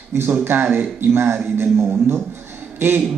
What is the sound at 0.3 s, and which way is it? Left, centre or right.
Speech, right.